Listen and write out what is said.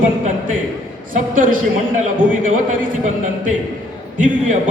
ಬಂತಂತೆ, ಸಪ್ತಋಷಿ ಮಂಡಲ ಭುವಿಗವತರಿಸಿ ಬಂದಂತೆ ದಿವ್ಯ.